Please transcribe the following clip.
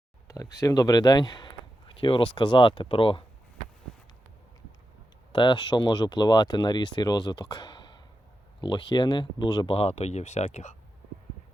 Так, всім добрий день. Хотів розказати про те, що може впливати на ріст і розвиток лохини. Дуже багато є всяких.